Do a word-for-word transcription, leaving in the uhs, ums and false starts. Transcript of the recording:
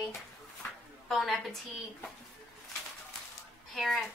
Bon Appetit, Parent.